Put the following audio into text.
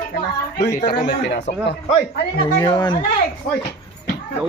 Kita ko may pinasok pa. Ayun.